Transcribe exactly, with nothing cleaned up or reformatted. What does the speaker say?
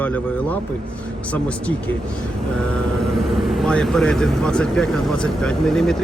Лапи самостійки, е, має перетин двадцять п'ять на двадцять п'ять міліметрів.